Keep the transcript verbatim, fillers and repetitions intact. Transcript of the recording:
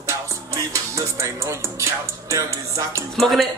Smoking it.